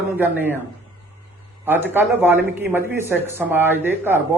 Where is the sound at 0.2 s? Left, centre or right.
Centre.